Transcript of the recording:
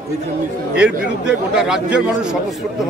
এর বিরুদ্ধে গোটা রাজ্যের মানুষ স্বতঃস্ফূর্ত।